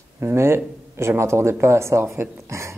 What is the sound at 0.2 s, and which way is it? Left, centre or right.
Speech, right.